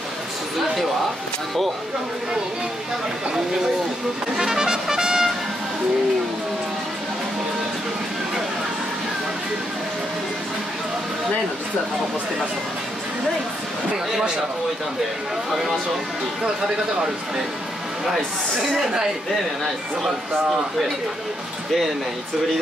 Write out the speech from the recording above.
続いてはおないの、実はタバコ吸ってました。ない。来ました。遠いたんで食べましょう。なんか食べ方があるんですかね。ナイス。ない。冷麺ないっす。よかった。冷麺いつぶり。